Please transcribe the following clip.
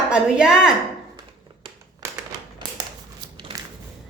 อนุญาต